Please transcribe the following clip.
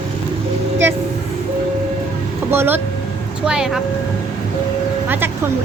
7ขบวนรถช่วยครับ มาจากธนบุรี